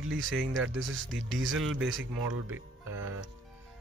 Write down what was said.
Saying that this is the diesel basic model.